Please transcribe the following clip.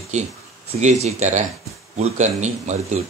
சிகிச்சை தர குல்கர்னி மறுத்துவிட்டார்.